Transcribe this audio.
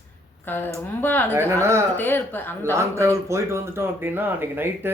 ரொம்ப அழுதுட்டே இருப்பேன். அந்த லாங் ட்ராவல் போயிட்டு வந்துட்டோம் அப்படின்னா அன்றைக்கி நைட்டு.